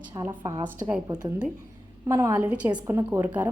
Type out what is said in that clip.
చాలా ఫాస్ట్గా అయిపోతుంది. మనం ఆల్రెడీ చేసుకున్న కూరకారం.